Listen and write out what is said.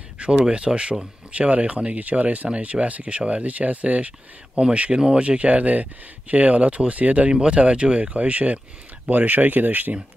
شور و بهداشت رو چه برای خانگی، چه برای صنایع، چه بحث کشاورزی چه هستش با مشکل مواجه کرده که حالا توصیه داریم با توجه به کاهش بارش‌هایی که داشتیم.